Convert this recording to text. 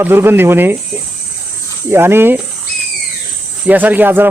दुर्गंधी होणे आणि यासारखे आजार.